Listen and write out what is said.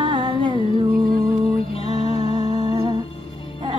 Aleluya.